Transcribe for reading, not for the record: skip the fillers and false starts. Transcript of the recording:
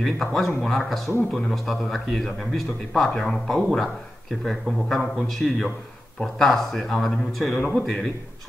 Diventa quasi un monarca assoluto nello Stato della Chiesa. Abbiamo visto che i papi avevano paura che per convocare un concilio portasse a una diminuzione dei loro poteri.